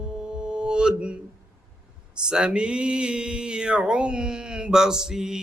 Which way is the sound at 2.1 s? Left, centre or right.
Centre.